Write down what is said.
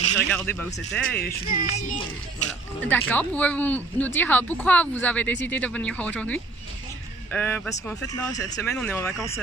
J'ai regardé où c'était et je suis venue ici. Et voilà. D'accord. Pouvez-vous nous dire pourquoi vous avez décidé de venir aujourd'hui? Parce qu'en fait là, cette semaine, on est en vacances.